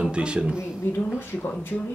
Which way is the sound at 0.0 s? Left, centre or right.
Right.